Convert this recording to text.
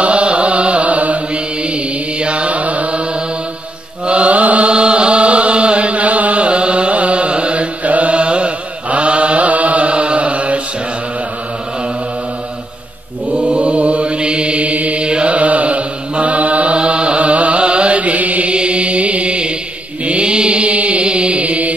આવ્યા અનંત આશા પૂરી અમારી.